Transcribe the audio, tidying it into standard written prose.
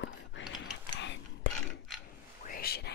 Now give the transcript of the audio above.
And where should I?